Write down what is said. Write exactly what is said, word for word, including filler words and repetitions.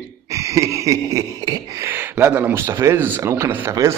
لا ده أنا مستفز، أنا ممكن استفز.